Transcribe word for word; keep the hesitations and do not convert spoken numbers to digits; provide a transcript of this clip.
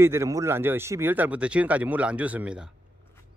저희들은 물을 안 줘요. 십이월 달부터 지금까지 물을 안 줬습니다.